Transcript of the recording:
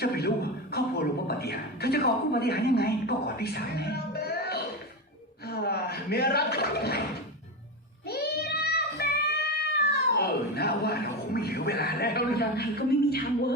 จะไปรู้ว่าครอบครัวเราว่าปาฏิหาริย์เธอจะก่อกู้ปาฏิหาริย์ยังไง ก็กอดพี่สาวไง เมียรัก เออนะว่าเราคงไม่เหลือเวลาแล้ว ยังไงก็ไม่มีทาง work.